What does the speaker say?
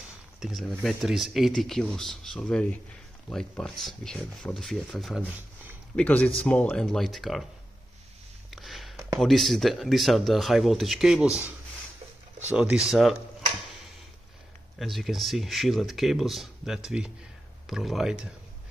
Things like the battery is 80 kilos, so very light parts we have for the Fiat 500 because it's small and light car. Oh, these are the high voltage cables. So these are, as you can see, shielded cables that we provide.